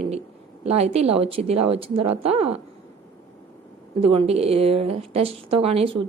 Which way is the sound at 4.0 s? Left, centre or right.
Right.